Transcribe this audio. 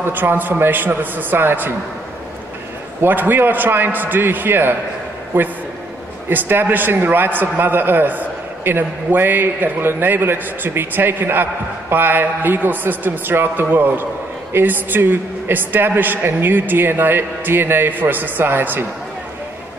The transformation of the society. What we are trying to do here with establishing the rights of Mother Earth in a way that will enable it to be taken up by legal systems throughout the world is to establish a new DNA for a society.